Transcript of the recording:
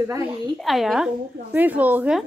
Ah ja, wij volgen.